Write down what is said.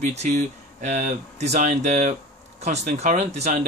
To design the constant current, design